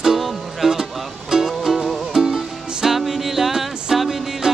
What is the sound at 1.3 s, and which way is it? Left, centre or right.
Music, centre.